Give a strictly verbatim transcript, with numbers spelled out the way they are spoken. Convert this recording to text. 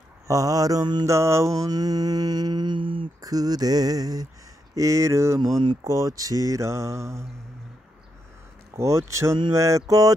아름다운 그대 이름은 꽃이라. 꽃은 왜 꽃?